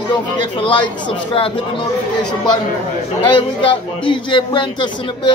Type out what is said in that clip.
Don't forget to like, subscribe, hit the notification button. Hey, we got DJ Brentus in the